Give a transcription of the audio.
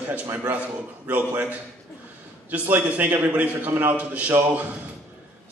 Catch my breath real quick. Just like to thank everybody for coming out to the show.